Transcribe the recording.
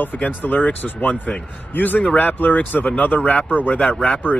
Against the lyrics is one thing. Using the rap lyrics of another rapper where that rapper